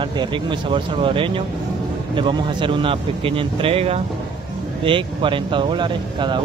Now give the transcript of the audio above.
De Ritmo y Sabor Salvadoreño. Les vamos a hacer una pequeña entrega de $40 cada